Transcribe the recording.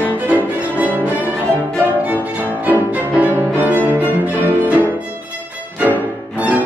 (no speech)